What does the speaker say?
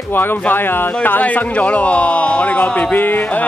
哇！咁快啊，誕生咗咯喎！我哋個 BB。